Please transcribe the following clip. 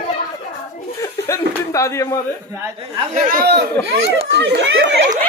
नितिन दादी हमारे।